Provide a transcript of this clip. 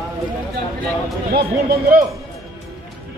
Phone बंद करो।